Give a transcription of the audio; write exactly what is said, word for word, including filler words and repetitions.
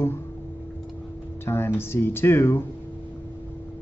Times C two.